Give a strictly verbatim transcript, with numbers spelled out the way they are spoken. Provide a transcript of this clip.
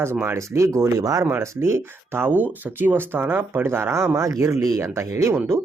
ಮಾಡಿಸ್ಲಿ, ಗೋಲಿಬಾರ್ ಮಾಡಿಸ್ಲಿ, ತಾವು ಸಚಿವ ಸ್ಥಾನ ಪಡೆದು ಆರಾಮಾಗಿರಲಿ ಅಂತ ಹೇಳಿ ಒಂದು.